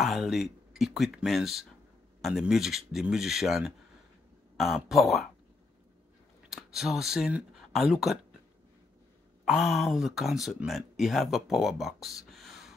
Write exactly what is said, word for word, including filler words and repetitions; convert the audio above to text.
All the equipments and the music, the musician uh, power. So I was saying, I look at all the concert man, he have a power box.